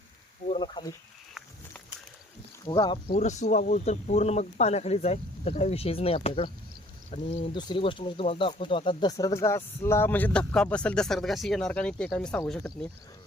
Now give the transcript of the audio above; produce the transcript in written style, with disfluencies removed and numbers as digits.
पूर्ण खाली बघा, पूर्ण सुबाबूळ तर पूर्ण मग पाण्याखालीच आहे, तर काही विषयच नाही आपल्याकडं. आणि दुसरी गोष्ट म्हणजे तुम्हाला दाखवतो आता दशरथ घासला म्हणजे धक्का बसेल, दशरथ घास येणार का नाही ते काय मी सांगू शकत नाही.